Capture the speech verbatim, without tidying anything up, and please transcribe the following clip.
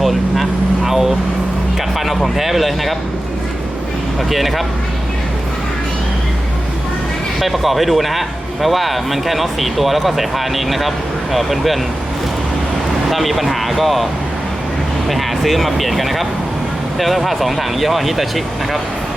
ทนนะเอา กัดฟันเอาของแท้ไปเลยนะครับ โอเคนะครับ ไปประกอบให้ดูนะฮะเพราะว่ามันแค่น็อตสี่ตัวแล้วก็สายพานเองนะครับเเพื่อนๆถ้ามีปัญหาก็ ไปหาซื้อมาเปลี่ยนกันนะครับ เครื่องซักผ้าสองถังยี่ห้อฮิตาชินะครับ